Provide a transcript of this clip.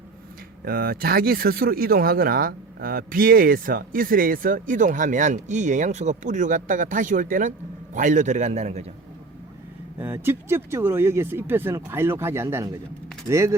자기 스스로 이동하거나 비에 의해서 이슬에 의해서 이동하면 이 영양소가 뿌리로 갔다가 다시 올 때는 과일로 들어간다는 거죠. 직접적으로 여기에서 잎에서는 과일로 가지 않는다는 거죠. 왜?